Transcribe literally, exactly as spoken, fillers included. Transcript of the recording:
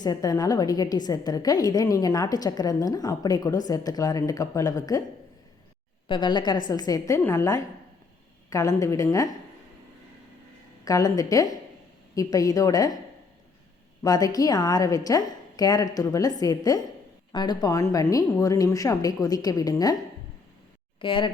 சேர்த்ததுனால வடிகட்டி சேர்த்துருக்கேன். இதே நீங்கள் நாட்டு சக்கரை இருந்ததுன்னா அப்படியே கூட சேர்த்துக்கலாம் ரெண்டு கப் அளவுக்கு. இப்போ வெள்ளைக்கரைசல் சேர்த்து நல்லா கலந்து விடுங்க. கலந்துட்டு இப்போ இதோட வதக்கி ஆற வச்ச கேரட் துருவலை சேர்த்து அடுப்பு ஆன் பண்ணி ஒரு நிமிஷம் அப்படியே கொதிக்க விடுங்க. கேரட்.